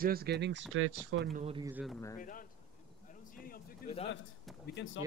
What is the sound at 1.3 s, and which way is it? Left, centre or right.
Speech, centre.